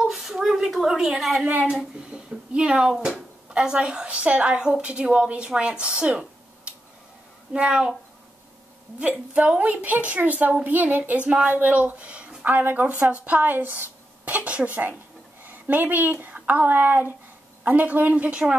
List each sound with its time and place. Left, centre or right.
0.0 s a sound: centre
1.6 s a woman's voice: centre
4.1 s a woman's voice: right
4.6 s a woman's voice: centre
9.0 s a woman's voice: right
12.4 s a woman's voice: right; by 18.6 s centre